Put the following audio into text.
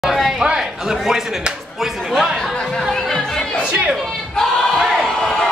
All right. I let poison in there. Poison in there. 1, 2, 3.